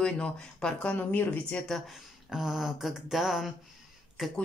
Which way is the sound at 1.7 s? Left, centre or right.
Centre.